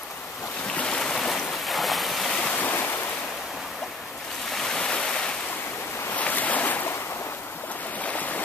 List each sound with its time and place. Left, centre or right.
0.7 s boat: centre
2.5 s waves: left
4.6 s waves: centre
6.1 s boat: left
8.0 s stream: left